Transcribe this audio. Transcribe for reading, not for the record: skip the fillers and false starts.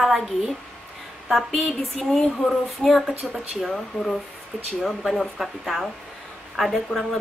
Lagi, tapi di sini hurufnya kecil-kecil, huruf kecil, bukan huruf kapital. Ada kurang